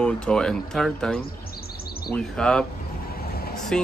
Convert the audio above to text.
To entertain, we have.